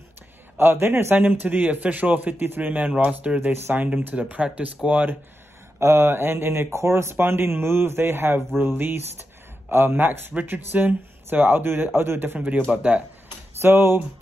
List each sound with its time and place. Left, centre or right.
0.6 s a man's voice: right
5.8 s speech: right
6.7 s speech: right
12.4 s speech: right
13.6 s speech: right